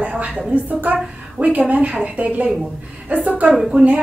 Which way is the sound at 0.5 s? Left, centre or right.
Right.